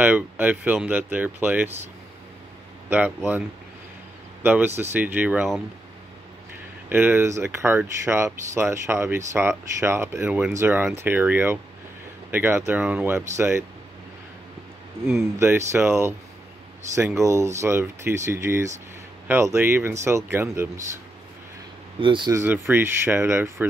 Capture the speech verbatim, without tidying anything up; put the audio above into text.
I, I filmed at their place. That one. That was the C G Realm. It is a card shop slash hobby so- shop in Windsor, Ontario. They got their own website. They sell singles of T C Gs. Hell, they even sell Gundams. This is a free shout out for